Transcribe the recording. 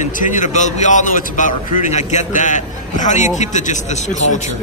Continue to build. We all know it's about recruiting. I get that. But how do you keep this culture?